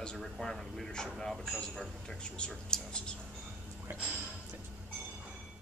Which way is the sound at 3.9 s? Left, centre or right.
Right.